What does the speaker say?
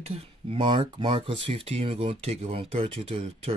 Marcus 15, we're going to take it from 32 to